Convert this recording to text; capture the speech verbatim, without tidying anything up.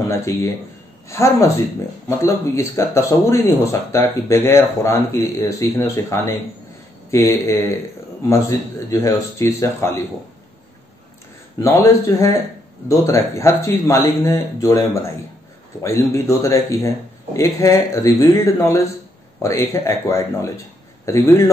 होना चाहिए हर मस्जिद में। मतलब इसका तसव्वुर ही नहीं हो सकता कि बगैर कुरान की सीखने सिखाने के मस्जिद जो है उस चीज़ से खाली हो। नॉलेज जो है दो तरह की, हर चीज़ मालिक ने जोड़े में बनाई है, तो इल्म भी दो तरह की है, एक है रिवील्ड नॉलेज और एक है acquired knowledge. Revealed.